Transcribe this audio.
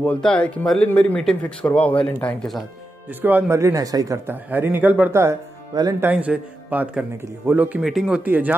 बोलता है कि मर्लिन मेरी मीटिंग फिक्स करवाओ वैलेंटाइन के साथ। जिसके बाद मर्लिन ऐसा ही करता है। हैरी निकल पड़ता है वैलेंटाइन से बात करने के लिए। वो लोग की मीटिंग होती है जहां।